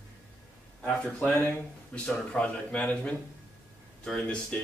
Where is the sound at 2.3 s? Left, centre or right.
Centre.